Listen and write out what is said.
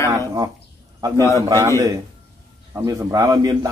អាតទាំងអស់អត់មានសម្រាមទេអត់មានសម្រាមអត់មាន។